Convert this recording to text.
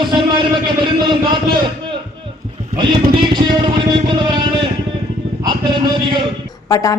ഉദ്യോഗസ്ഥന്മാരുമൊക്കെ വരുന്നതും കാത്ത് വലിയ പ്രതീക്ഷയോടുകൂടി നിൽക്കുന്നവരാണ് അത്തരം രോഗികൾ. പട്ടാമ്പി.